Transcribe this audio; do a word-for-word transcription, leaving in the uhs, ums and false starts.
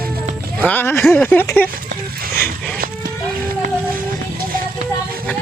Ah.